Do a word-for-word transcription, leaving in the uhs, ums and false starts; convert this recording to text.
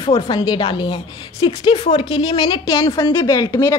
Four फंदे डाले हैं। सिक्सटी फोर के लिए मैंने टेन फंदे बेल्ट में रखे।